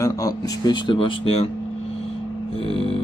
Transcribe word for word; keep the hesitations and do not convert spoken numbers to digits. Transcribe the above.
altmış beş ile başlayan e,